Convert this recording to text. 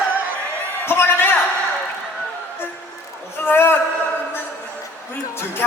ทำอะไรกันเนี่ย อะไรอ่ะ ถือแก้ว